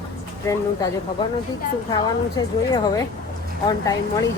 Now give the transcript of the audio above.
ટ્રેનનું તો આજે ખબર નથી શું ખાવાનું છે, જોઈએ હવે ઓન ટાઈમ મળી.